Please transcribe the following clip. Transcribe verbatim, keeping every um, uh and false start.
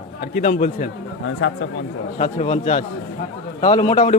আর কি দাম বলছেন? আমি সাতশো পঞ্চাশ। সাতশো পঞ্চাশ। তাহলে মোটামুটি।